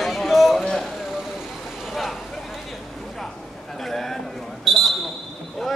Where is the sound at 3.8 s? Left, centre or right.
Centre.